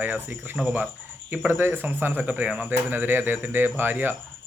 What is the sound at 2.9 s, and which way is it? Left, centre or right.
Speech, right.